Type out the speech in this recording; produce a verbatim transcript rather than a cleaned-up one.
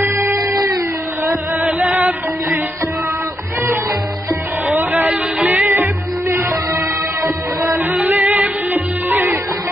غلبني الشوق وغلبني غلبني.